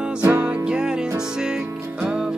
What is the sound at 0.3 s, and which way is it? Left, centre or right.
Music, centre.